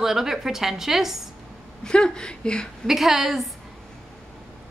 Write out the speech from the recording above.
Little bit pretentious. Yeah. Because